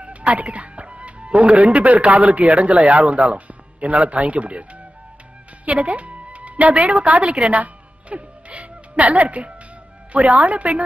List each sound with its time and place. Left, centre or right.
0.0 s a woman's voice: right
5.7 s a woman's voice: right
7.3 s music: right
10.1 s a woman's voice: right